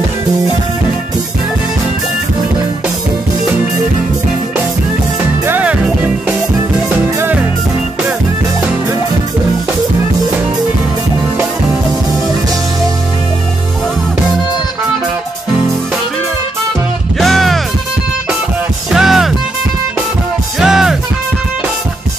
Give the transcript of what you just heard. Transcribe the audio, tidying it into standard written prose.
Yeah. Yeah. Yeah. See that? Yes. Yes. Yes.